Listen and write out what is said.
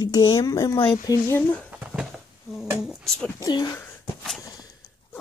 Game, in my opinion. Let's put it there.